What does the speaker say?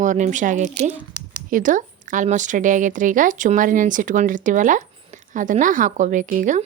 3 ನಿಮಿಷ ಆಗೈತಿ. ಇದು ಆಲ್ಮೋಸ್ಟ್ ರೆಡಿ ಆಗೈತ್ರಿ. ಈಗ ಚುಮಾರಿ ನೆನೆಸಿಟ್ಕೊಂಡಿರ್ತೀವಲ್ಲ, ಅದನ್ನು ಹಾಕೋಬೇಕೀಗ.